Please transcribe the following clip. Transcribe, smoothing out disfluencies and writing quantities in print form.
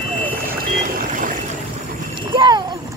Yeah.